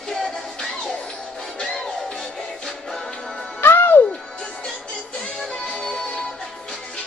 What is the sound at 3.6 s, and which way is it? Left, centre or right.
Music, left.